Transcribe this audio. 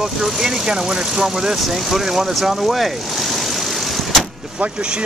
Go through any kind of winter storm with this, including the one that's on the way. Deflecta